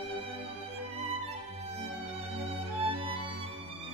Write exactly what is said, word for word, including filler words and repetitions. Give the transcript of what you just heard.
(no speech)